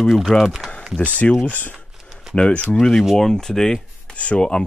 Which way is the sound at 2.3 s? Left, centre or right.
Left.